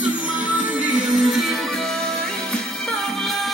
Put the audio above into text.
Mang niềm tin tới.